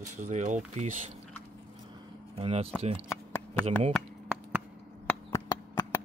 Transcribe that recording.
This is the old piece, and that's the, does it move?